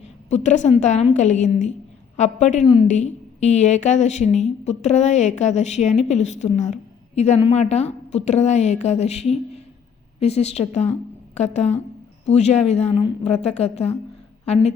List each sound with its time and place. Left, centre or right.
0.3 s a woman's voice: left